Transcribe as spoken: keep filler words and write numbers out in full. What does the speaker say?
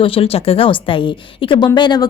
దోశలు చక్కగా వస్తాయి. ఇక బొంబాయి రవ్వ.